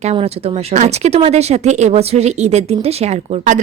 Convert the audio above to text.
কেমন আছো তোমরা সবাই? আজকে তোমাদের সাথে এবছরের ঈদের দিনটা শেয়ার করব।